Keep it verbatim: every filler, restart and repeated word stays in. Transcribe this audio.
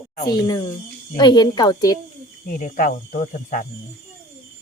สี่หนึ่งเอ้ยเห็นเก้าเจ็ด นี่เด้อเก้าตัวสั้นๆ